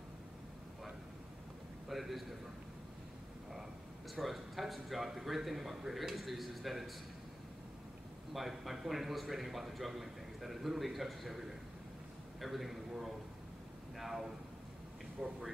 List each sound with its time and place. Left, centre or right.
1.9 s a man's voice: centre
4.1 s a man's voice: centre
8.3 s a man's voice: centre
15.2 s speech: right